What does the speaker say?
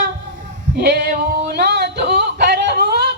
એવું નહોતું કરવું.